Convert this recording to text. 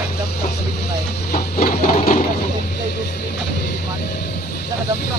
Dump truck sa Limay. 72 mil man. Isa ka dump truck.